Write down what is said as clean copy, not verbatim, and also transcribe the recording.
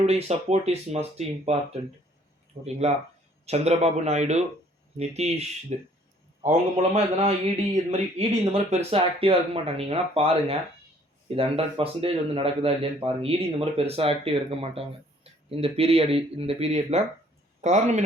Support is must important, ஓகேங்களா? சந்திரபாபு நாயுடு, நிதிஷ், இது அவங்க மூலமாக எதனா இடி இது மாதிரி, இடி இந்த மாதிரி பெருசாக ஆக்டிவாக இருக்க மாட்டாங்க. நீங்கன்னா பாருங்கள், இது 100% வந்து நடக்குதா இல்லையான்னு பாருங்கள். இடி இந்த மாதிரி பெருசாக ஆக்டிவ் இருக்க மாட்டாங்க இந்த பீரியடில். காரணம்.